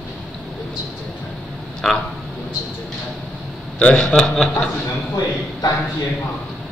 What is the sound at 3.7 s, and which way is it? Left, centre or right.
Speech, centre.